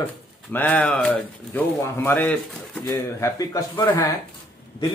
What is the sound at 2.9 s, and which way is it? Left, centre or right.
Speech, left.